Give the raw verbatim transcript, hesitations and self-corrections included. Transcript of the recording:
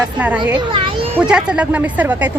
असणार आहे. पूजाचं लग्न मी सर्व काही.